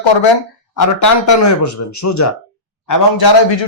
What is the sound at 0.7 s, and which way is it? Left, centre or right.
A man's voice, left.